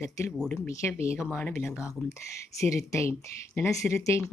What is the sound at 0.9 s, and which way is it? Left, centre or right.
Speech, left.